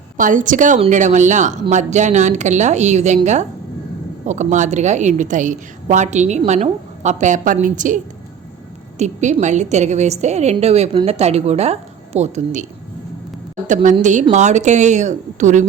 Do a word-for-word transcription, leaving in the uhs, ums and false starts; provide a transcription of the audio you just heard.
పల్చగా ఉండడం వల్ల మధ్యాహ్నానికల్లా ఈ విధంగా ఒక మాదిరిగా ఎండుతాయి. వాటిని మనం ఆ పేపర్ నుంచి తిప్పి మళ్ళీ తిరగవేస్తే రెండో వైపునున్న తడి కూడా పోతుంది. కొంతమంది మామిడికాయ తురిమి.